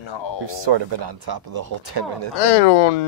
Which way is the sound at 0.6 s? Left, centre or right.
Right.